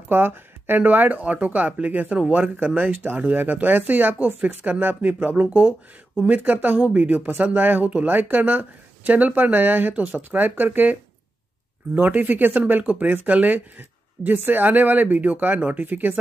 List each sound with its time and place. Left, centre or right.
0.1 s speech: right